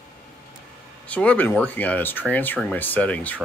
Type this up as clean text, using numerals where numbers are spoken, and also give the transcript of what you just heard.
So what I've been working on is transferring my settings from